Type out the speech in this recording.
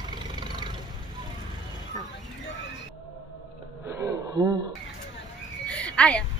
Aya.